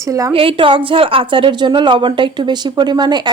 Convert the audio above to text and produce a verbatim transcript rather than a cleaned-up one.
এই টক ঝাল আচারের জন্য লবণটা একটু বেশি পরিমাণে।